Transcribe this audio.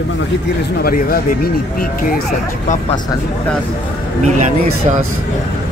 Hermano, aquí tienes una variedad de mini piques, salchipapas, alitas, milanesas.